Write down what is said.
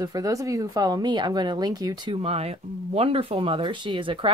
So for those of you who follow me, I'm going to link you to my wonderful mother. She is a craft